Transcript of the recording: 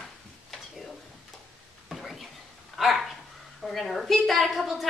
2, 3. All right, we're gonna repeat that a couple times.